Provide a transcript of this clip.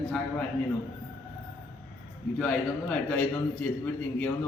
సాగరం అని నేను ఇటు 500 అటు 500 చేతి పెడితే ఇంకేముంది.